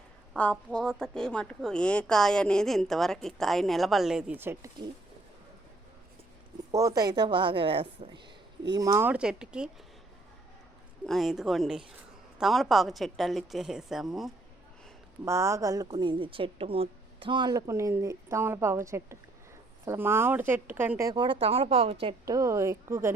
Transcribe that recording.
ఆ పూతకి మటుకు ఏ కాయ అనేది ఇంతవరకు కాయ నిలబడలేదు ఈ చెట్టుకి. పూత అయితే బాగా వేస్తుంది. ఈ మామిడి చెట్టుకి ఇదిగోండి తమలపాకు చెట్టు అల్లిచ్చేసేసాము. బాగా అల్లుకునింది చెట్టు మొత్తం అల్లుకునింది తమలపాకు చెట్టు. అసలు మామిడి చెట్టు కంటే కూడా తమలపాకు చెట్టు ఎక్కువగా.